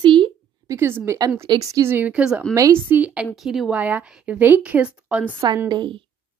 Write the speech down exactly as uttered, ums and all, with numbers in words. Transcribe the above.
See, because um, excuse me, because Macy and Kiddwaya, they kissed on Sunday.